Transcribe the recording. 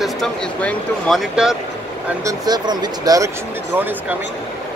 System is going to monitor and then say from which direction the drone is coming.